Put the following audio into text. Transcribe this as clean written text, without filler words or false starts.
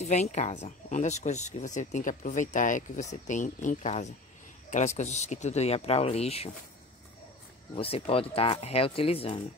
Tiver em casa. Uma das coisas que você tem que aproveitar é que você tem em casa. Aquelas coisas que tudo ia para o lixo, você pode estar reutilizando.